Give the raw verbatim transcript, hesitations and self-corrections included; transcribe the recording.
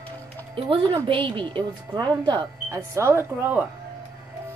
It wasn't a baby, it was grown up. I saw it grow up.